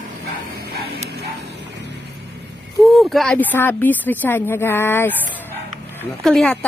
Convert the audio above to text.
Gak habis-habis ricanya guys. Kelihatan.